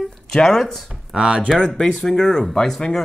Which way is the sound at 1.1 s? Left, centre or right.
Centre.